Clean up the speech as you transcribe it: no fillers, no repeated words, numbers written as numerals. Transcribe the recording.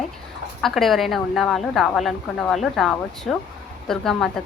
అక్కడ ఎవరైనా ఉన్న వాళ్ళు రావాలనుకున్న వాళ్ళు రావచ్చు. దుర్గామాత.